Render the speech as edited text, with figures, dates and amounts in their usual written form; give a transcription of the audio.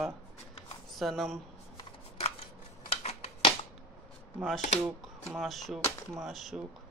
Sanam, Mashuk, Mashuk, Mashuk.